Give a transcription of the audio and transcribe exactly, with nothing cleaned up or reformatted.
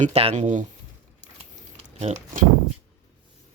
มันต่างหมู่ ครับ.